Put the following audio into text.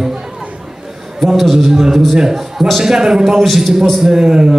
Вам тоже желаю, друзья. Ваши камеры вы получите после.